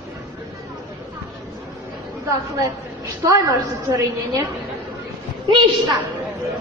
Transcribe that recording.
Dakle, što imaš za carinjenje? Ništa!